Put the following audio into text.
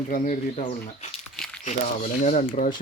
കരുതിയിട്ടാണ് രാവിലെ ഞാൻ രണ്ട് പ്രാവശ്യം.